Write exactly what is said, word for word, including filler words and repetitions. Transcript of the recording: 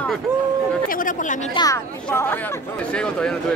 Seguro por la mitad. Yo todavía, llego, todavía no tuve.